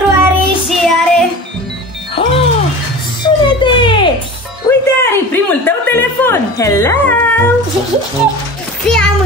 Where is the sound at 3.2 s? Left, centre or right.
Centre.